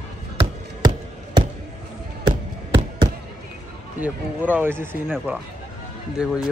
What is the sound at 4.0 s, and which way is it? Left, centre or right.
Speech, centre.